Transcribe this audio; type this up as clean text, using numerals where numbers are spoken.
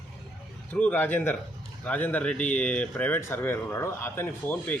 Through Rajender Reddy private surveyor ఉన్నాడు, అతని PhonePe.